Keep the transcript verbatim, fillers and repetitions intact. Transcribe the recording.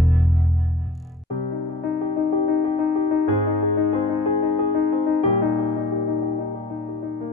(no speech)